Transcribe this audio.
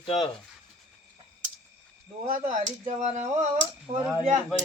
ડોહા તો હારી જ જવાના હો હવે 100 રૂપિયા. ભાઈ.